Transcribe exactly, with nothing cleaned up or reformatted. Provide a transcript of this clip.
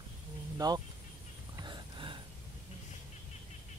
Đốt.